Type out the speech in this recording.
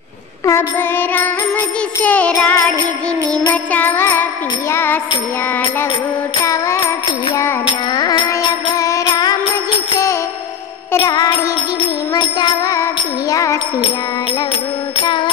अब राम जी से राढ़ी जिनी मचावा पिया सिया लौटावा पिया ना। अब राम जी से राढ़ी जिनी मचावा पिया सिया लौटावा।